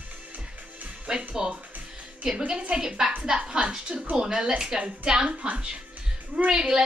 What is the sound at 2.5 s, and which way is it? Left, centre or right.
A woman's voice, right.